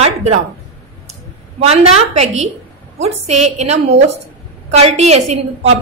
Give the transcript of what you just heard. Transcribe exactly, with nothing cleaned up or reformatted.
Ground. Wanda Peggy would say in a most courteous in.